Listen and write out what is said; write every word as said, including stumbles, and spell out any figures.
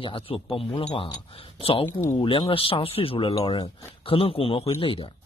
家做保姆的话，照顾两个上岁数的老人，可能工作会累点。